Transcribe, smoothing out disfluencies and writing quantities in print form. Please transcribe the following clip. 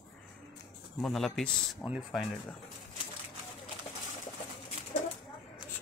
ரொம்ப நல்ல piece, only 500 தான்.